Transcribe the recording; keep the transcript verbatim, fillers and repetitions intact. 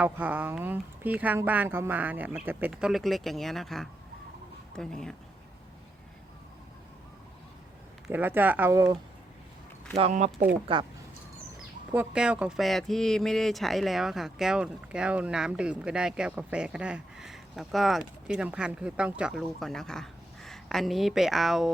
เอาของพี่ข้างบ้านเขามาเนี่ย มันจะเป็นต้นเล็ก ๆ อย่างเงี้ยนะคะ ต้นอย่างเงี้ย เดี๋ยวเราจะเอาลองมาปลูกกับพวกแก้วกาแฟที่ไม่ได้ใช้แล้วอะค่ะ แก้วแก้วน้ำดื่มก็ได้แก้วกาแฟก็ได้ แล้วก็ที่สำคัญคือต้องเจาะรูก่อนนะคะ อันนี้ไปเอา